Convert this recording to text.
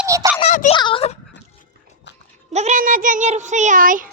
Anita Nadia! Dobra, Nadia, nie rób sobie jaj.